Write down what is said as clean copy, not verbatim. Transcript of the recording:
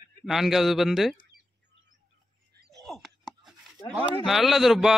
நான்காவது பந்து நல்லதொரு.